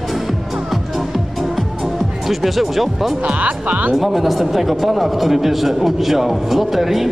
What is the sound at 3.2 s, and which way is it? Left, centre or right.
Speech, right.